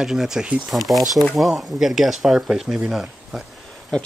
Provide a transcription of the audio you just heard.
Imagine that's a heat pump also. Well, we got a gas fireplace, maybe not. I have